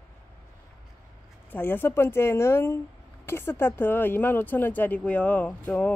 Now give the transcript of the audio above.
자, 여섯 번째는 킥스타트 25,000원짜리고요. 좀